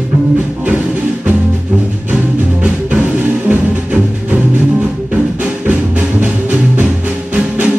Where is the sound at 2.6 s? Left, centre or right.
Right.